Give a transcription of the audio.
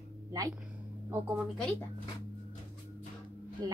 Like. O como mi carita.